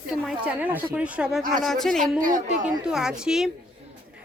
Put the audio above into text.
To my channel. আশা করি সবাই ভালো আছেন। এই মুহূর্তে কিন্তু আছি।